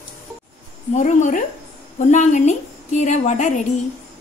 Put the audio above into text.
மொறு மொறு பொன்னாங்கண்ணி கீரை வடை ரெடி.